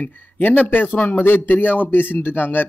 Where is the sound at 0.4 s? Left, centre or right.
Left.